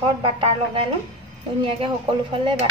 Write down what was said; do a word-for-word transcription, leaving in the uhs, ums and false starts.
Butter লগাই ল'ম ধুনীয়াকৈ সকলোফালে।